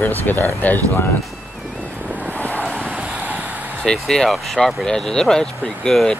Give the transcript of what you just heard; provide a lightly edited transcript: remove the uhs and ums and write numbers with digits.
Let's get our edge line. So you see how sharp it edges. It'll edge pretty good.